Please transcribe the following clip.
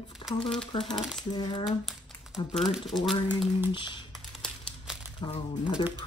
Color perhaps there, a burnt orange. Oh, another